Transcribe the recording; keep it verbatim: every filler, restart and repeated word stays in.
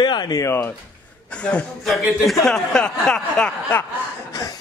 Cumpleaños. La puta que te parió.